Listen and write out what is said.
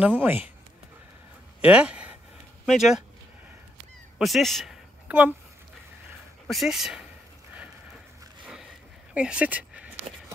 Haven't we? Yeah? Major? What's this? Come on. What's this? Come here, sit.